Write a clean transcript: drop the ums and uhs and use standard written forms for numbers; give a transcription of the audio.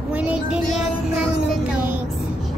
وين الدنيا تنونو.